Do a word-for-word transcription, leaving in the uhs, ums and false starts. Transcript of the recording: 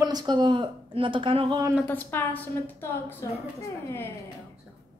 Να, σκοτώ, να το κάνω εγώ, να τα σπάσω με το τόξο. Δεν θα το σπάσω με το τόξο.